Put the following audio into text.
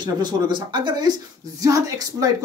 رِسورس گژھان۔ اگر أسۍ زیادٕ ایکسپلایٹ۔